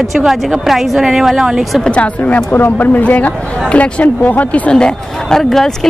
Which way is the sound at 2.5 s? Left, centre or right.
Left.